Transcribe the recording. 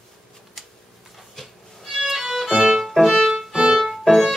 (no speech)